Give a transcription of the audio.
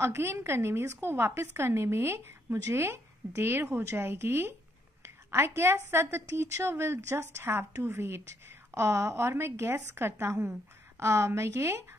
Again करने में, इसको वापस करने में मुझे देर हो जाएगी। I guess that the teacher will just have to wait. और मैं गेस करता हूँ, मैं ये